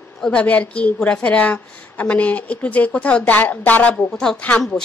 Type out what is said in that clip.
ওইভাবে আর কি ঘোরাফেরা, মানে একটু যে কোথাও দাঁড়াবো, কোথাও থামবো।